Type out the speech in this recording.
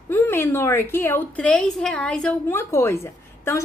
Um menor aqui é o R$ 3 alguma coisa. Então,